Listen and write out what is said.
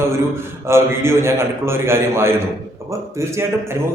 ഒരു വീഡിയോ ഞാൻ കണ്ടിട്ടുള്ള ഒരു കാര്യമായിരുന്നു. അപ്പോൾ തീർച്ചയായിട്ടും അനുമോൾ.